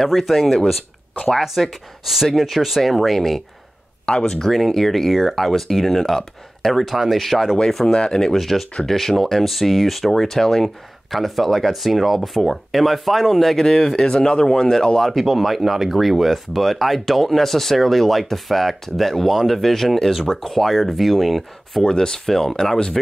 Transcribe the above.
Everything that was classic, signature Sam Raimi, I was grinning ear to ear, I was eating it up. Every time they shied away from that and it was just traditional MCU storytelling, kind of felt like I'd seen it all before. And my final negative is another one that a lot of people might not agree with, but I don't necessarily like the fact that WandaVision is required viewing for this film. And I was